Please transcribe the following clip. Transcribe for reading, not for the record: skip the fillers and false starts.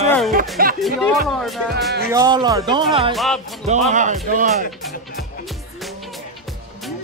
We all are, man. We all are. Don't hide. Don't hide. Don't hide.